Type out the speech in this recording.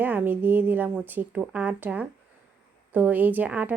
আমি দিয়ে দিলাম হচ্ছে একটু আটা। তো এই যে আটা।